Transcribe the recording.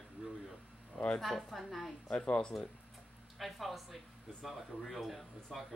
Really a. It's not a fun night. I'd fall asleep. I'd fall asleep. It's not like a real. It's not like.